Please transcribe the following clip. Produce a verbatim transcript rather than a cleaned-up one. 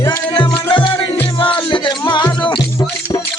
మండదరిని వాళ్ళు తెమ్మాను.